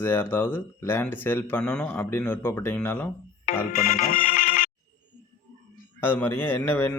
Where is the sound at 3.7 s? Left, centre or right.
Left.